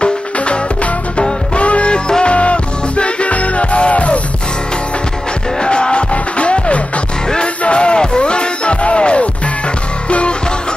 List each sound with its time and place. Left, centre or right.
1.6 s music: left
5.6 s music: left